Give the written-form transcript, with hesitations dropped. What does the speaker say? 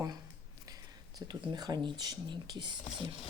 Це тут механічні якісь ці.